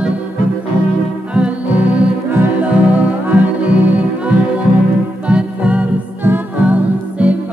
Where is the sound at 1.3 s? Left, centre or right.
Right.